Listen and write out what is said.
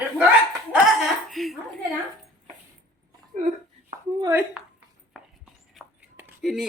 โอ้ย ที่นี่